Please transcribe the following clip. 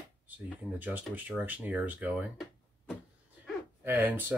so you can adjust which direction the air is going. And so